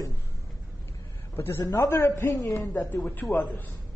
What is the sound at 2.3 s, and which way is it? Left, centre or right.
Speech, left.